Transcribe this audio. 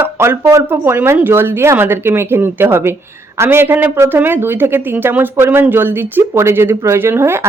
অল্প অল্প পরিমাণ জল দিয়ে আমাদেরকে মেখে নিতে হবে। আমি এখানে প্রথমে 2 থেকে 3 চামচ পরিমাণ জল দিচ্ছি, পরে যদি প্রয়োজন হয়।